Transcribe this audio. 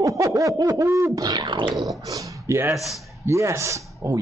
Yes, yes. Oh,